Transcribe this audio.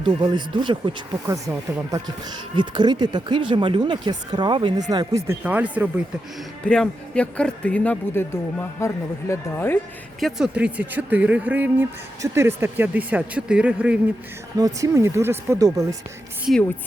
Сподобались, дуже хочу показати вам так їх відкрити. Такий вже малюнок яскравий, не знаю, якусь деталь зробити. Прям як картина буде вдома. Гарно виглядають. 534 гривні, 454 гривні. Ну, оці мені дуже сподобались. Всі оці.